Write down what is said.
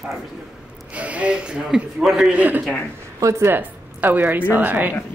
If you want to read it, you can. What's this? Oh, we already saw that, right?